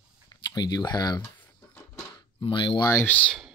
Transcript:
We do have my wife's.